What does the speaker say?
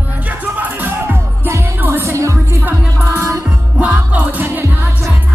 Get your body down. Girl, you know say you're pretty from your band. Walk out, girl, you're not.